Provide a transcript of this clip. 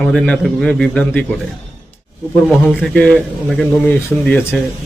আমাদের নেতাকর্মীরা বিভ্রান্তি করে। উপর মহল থেকে ওনাকে নমিনেশন দিয়েছে।